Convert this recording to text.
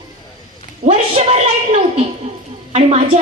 वर्षभर लाईट नव्हती आणि माझी.